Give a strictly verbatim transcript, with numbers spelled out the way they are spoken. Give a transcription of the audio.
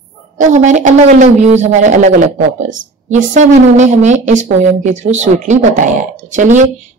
तो हमारे अलग अलग व्यूज, हमारे अलग अलग पर्पस, ये सब इन्होंने हमें इस पोएम के थ्रू स्वीटली बताया है। तो चलिए।